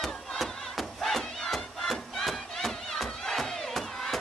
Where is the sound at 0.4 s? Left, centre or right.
Centre.